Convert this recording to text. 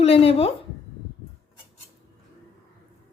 তুলে নেব।